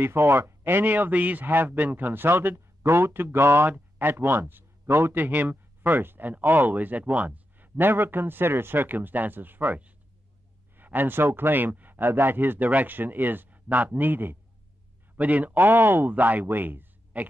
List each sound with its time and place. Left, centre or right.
0.0 s speech: right
5.1 s speech: right